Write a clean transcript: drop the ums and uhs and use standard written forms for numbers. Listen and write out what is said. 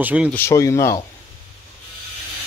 Was willing to show you now.